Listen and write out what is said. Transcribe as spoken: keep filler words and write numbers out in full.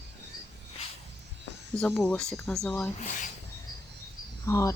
Забулася, як називається. Гарно.